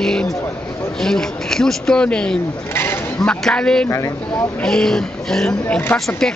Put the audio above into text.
En Houston, en McAllen, en El Paso, Texas.